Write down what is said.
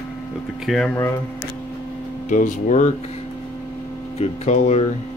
That the camera does work, good color.